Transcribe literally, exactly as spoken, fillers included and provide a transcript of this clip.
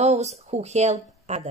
Those who help others.